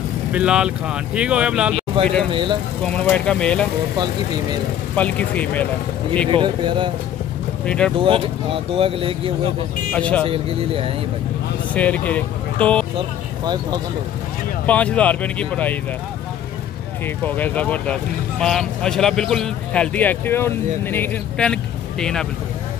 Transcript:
बिलाल खान, ठीक हो गया बिलाल। वाइट का मेल है। कॉमन वाइट का मेल है। और पल की फीमेल है। पल की फीमेल है, ठीक हो। ब्रीडर पेयर है। ब्रीडर। दो एग, हाँ, दो एग ले किए हुए थे। अच्छा। सेल के लिए ले आए हैं ये भाई। सेल के लिए तो। सर, 5000 हो। 5000 रुपये इनकी प्राइस है। ठीक हो गया, ज़बरदस्त, माशाल्लाह, बिल्कुल हेल्दी, एक्टिव है और 10 10 है बिल्कुल।